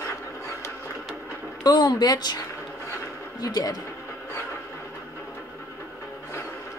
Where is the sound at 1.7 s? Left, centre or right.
Left.